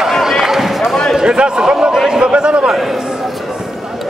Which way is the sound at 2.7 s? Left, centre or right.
Centre.